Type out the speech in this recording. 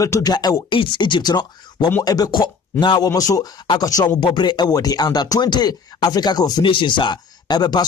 Bɛtɔ dwa ɛwɔ Egypt no, wɔn ɛbɛkɔ na wɔn nso akɔkyerɛ wɔn bɔbere ɛwɔ the Under 20 Africa Cup of Nations a ɛbɛba.